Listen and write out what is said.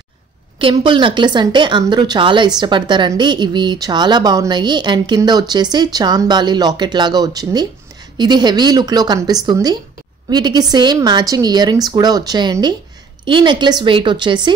కెంపుల్ necklace అంటే అందరూ చాలా ఇష్టపడతారండి. ఇవి చాలా బాగున్నాయి. అండ్ కింద వచ్చేసి చాంద్బాలి లాకెట్ లాగా వచ్చింది. ఇది హెవీ లుక్లో కనిపిస్తుంది. వీటికి same matching ear rings కూడా వచ్చాయండి. ఈ నెక్లెస్ వెయిట్ వచ్చేసి